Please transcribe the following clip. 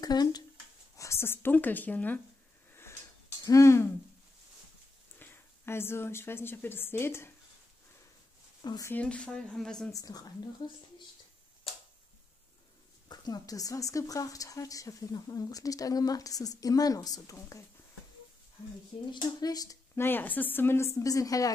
Könnt. Oh, ist das dunkel hier, ne? Also, ich weiß nicht, ob ihr das seht. Auf jeden Fall haben wir sonst noch anderes Licht. Gucken, ob das was gebracht hat. Ich habe hier noch ein anderes Licht angemacht. Es ist immer noch so dunkel. Haben wir hier nicht noch Licht? Naja, es ist zumindest ein bisschen heller.